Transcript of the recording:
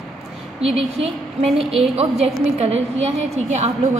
ये देखिए मैंने एक ऑब्जेक्ट में कलर किया है, ठीक है। आप लोगों।